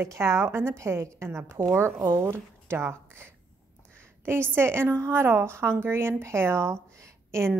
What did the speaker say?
The cow and the pig and the poor old duck. They sit in a huddle, hungry and pale, in